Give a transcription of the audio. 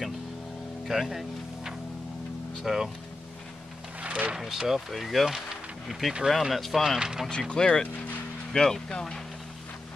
Okay. So, yourself, there you go. If you peek around, that's fine. Once you clear it, go. Keep going.